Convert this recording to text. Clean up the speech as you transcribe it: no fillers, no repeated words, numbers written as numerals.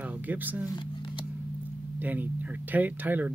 Kyle Gibson, Tyler.